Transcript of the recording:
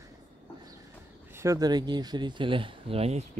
Все, дорогие зрители, звоните.